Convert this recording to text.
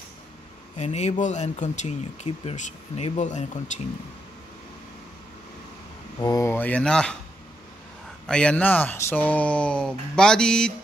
Enable and continue. Keep your enable and continue. Oh, ayan na. Ayan na. So, body.